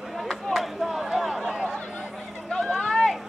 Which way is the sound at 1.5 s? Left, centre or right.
Centre.